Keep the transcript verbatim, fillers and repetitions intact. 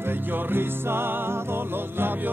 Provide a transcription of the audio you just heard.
Bello rizado los labios.